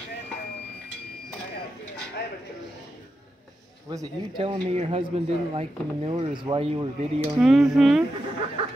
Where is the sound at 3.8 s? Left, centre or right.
Centre.